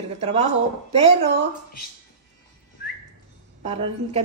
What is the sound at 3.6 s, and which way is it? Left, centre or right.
Speech, centre.